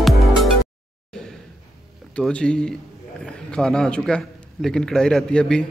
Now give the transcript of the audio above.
तो जी खाना आ चुका है, लेकिन कढ़ाई रहती है अभी।